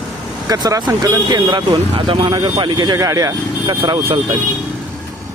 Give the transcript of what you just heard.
कचरा संकलन केंद्रातून आता महानगरपालिकेच्या गाड्या कचरा उचलत आहेत.